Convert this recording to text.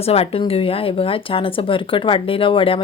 असं वाटून घेऊया. हे बघा, छान असं भरकट वाटलेलं वड्यामध्ये.